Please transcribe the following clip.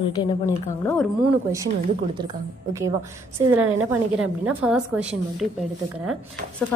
சொல்லிட்டு என்ன பண்ணியிருக்காங்கன்னா ஒரு 3 கொஷின் வந்து கொடுத்துருக்காங்க. ஓகேவா? ஸோ இதில் நான் என்ன பண்ணிக்கிறேன் அப்படின்னா ஃபர்ஸ்ட் கொஷின் மட்டும் இப்போ எடுத்துக்கிறேன். ஸோ